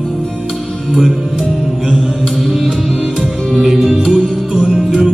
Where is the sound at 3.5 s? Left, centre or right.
Centre.